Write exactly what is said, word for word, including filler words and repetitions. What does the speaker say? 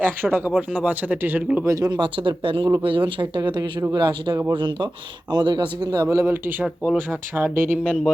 একশো টাকা পর্যন্ত বাচ্চাদের টি শার্টগুলো পেয়ে যাবেন। বাচ্চাদের প্যান্টগুলো পেয়ে যাবেন ষাট টাকা থেকে শুরু করে আশি টাকা পর্যন্ত। আমাদের কাছে কিন্তু available T shirt, polo shirt, shirt, denim pant.